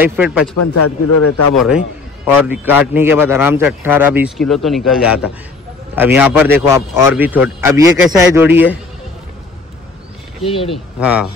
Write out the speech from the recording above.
Life wait 55-60 kilo रहता बोल रहे हैं, और काटने के बाद आराम से 18-20 किलो तो निकल जाता। अब यहाँ पर देखो आप और भी छोटे, अब ये कैसा है जोड़ी है? ये जोड़ी? हाँ।